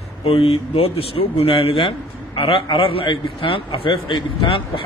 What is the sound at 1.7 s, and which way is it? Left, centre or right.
A man's voice, left.